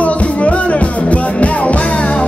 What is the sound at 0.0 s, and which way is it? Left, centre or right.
Music, left.